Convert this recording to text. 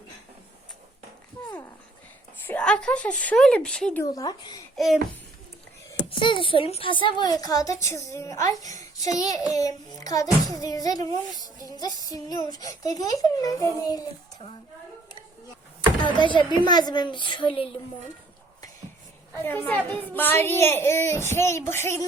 Ha. Şu, arkadaşlar şöyle bir şey diyorlar. Size de söyleyeyim. Pastel boya kağıda çizdiğin ay şeyi kağıda çizdiğinizde limon çizdiğinizde siliniyormuş. Deneyelim mi? Deneyelim. Tamam. Arkadaşlar bir malzememiz şöyle limon. Arkadaşlar biz bir Bari şey boşa.